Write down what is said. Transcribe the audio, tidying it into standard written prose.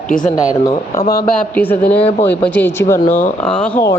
Baptism ഉണ്ടായിരുന്നു. അപ്പോൾ ആ ബാപ്റ്റിസത്തിന് പോയപ്പോൾ ചേച്ചി പറഞ്ഞു ആ ഹോൾ.